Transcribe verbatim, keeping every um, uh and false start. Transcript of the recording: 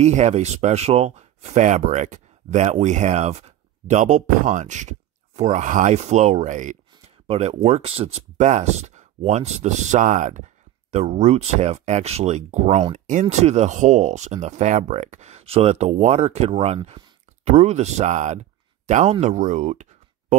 We have a special fabric that we have double punched for a high flow rate, but it works its best once the sod, the roots have actually grown into the holes in the fabric so that the water could run through the sod, down the root,